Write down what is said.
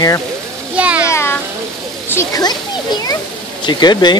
Here? Yeah. She could be here. She could be.